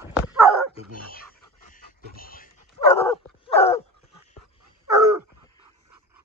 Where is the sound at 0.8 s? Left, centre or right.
Centre.